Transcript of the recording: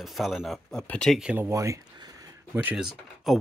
It fell in a particular way, which is a